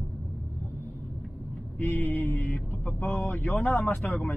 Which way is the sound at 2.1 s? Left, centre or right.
Left.